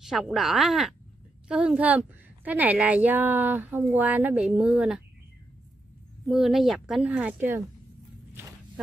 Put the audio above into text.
Sọc đỏ ha, có hương thơm. Cái này là do hôm qua nó bị mưa nè, mưa nó dập cánh hoa trơn.